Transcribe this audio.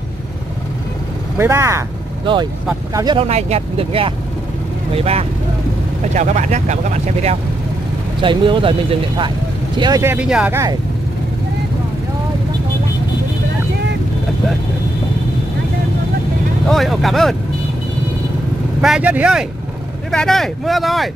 13 rồi, bật cao nhất hôm nay nghe được nghe. 13. Chào các bạn nhé, cảm ơn các bạn xem video. Trời mưa rồi mình dừng điện thoại. Chị ơi cho em đi nhờ cái. Ôi, cảm ơn. Về chưa chị ơi? Đi về đây, mưa rồi.